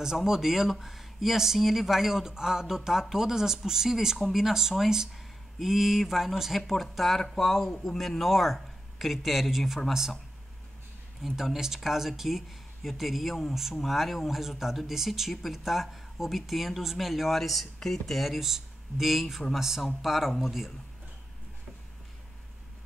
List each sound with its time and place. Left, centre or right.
0.0 s speech: centre
11.2 s speech: centre